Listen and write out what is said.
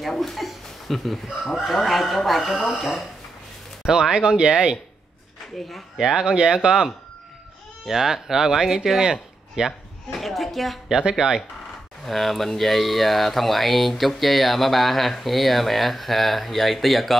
Một chỗ, hai chỗ, ba chỗ, bốn chỗ. Thôi ngoại con về. Gì hả? Dạ con về ăn cơm. Dạ rồi ngoại nghỉ trưa nha. Dạ. Em thức chưa? Dạ thức rồi. Mình về thăm ngoại chút với má ba ha, với mẹ. Về tới giờ cơm.